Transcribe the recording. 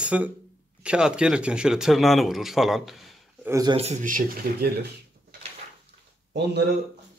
Kağıt gelirken şöyle tırnağını vurur falan. Özensiz bir şekilde gelir. Onları